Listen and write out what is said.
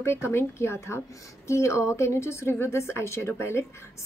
पे कमेंट किया था कि can you just review this eye shadow palette.